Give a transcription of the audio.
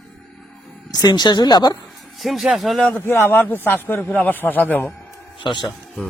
সিম শেষ হইলে আবার? সিম শেষ হলে ফির আবার ফির চাষ করে ফির আবার শশা দেবো। শসা।